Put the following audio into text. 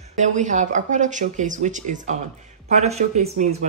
Then we have our product showcase, which is on. Product showcase means when